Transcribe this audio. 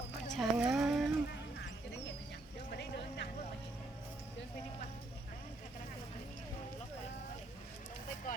ช้างงาม